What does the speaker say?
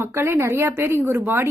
மக்களே நிறைய பேர் இங்க ஒரு பாடி.